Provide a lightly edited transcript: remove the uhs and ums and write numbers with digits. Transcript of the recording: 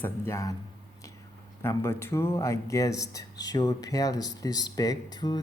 สัญญาณ Number two, a guest show polite respect to.